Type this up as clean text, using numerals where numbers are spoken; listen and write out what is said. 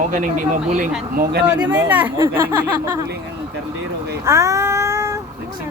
Mo ganing di mabuling. Mo ganing Oh, di mailan. Mo ganing dili mabuling ang kaldero kay Ah.